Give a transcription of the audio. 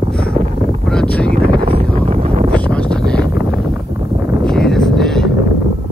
これは剣岳ですよ。しましたね。綺麗ですね。